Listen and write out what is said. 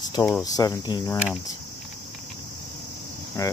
It's total of 17 rounds.